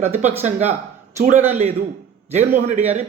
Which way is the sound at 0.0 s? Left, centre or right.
Right.